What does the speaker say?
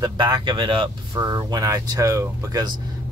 The back of it up for when I tow, because